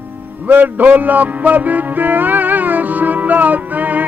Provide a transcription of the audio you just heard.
وے ڈھولا پردیس نہ